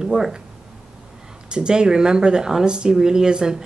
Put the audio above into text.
Work. Today, remember that honesty really is an